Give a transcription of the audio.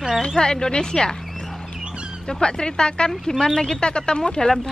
Bahasa Indonesia. Coba ceritakan gimana kita ketemu dalam.